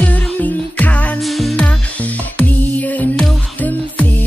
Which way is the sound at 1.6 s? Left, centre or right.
Left.